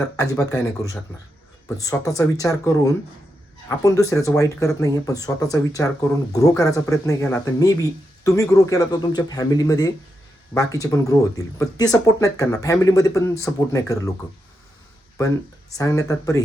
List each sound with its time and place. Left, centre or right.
0.2 s speech: centre
15.8 s speech: centre